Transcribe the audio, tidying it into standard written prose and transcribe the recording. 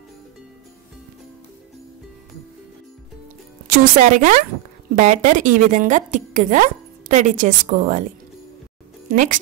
చూసారుగా, బ్యాటర్ ఈ విధంగా థిక్గా రెడీ చేసుకోవాలి. నెక్స్ట్